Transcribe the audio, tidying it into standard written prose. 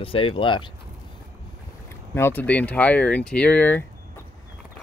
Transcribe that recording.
Save left. Melted the entire interior.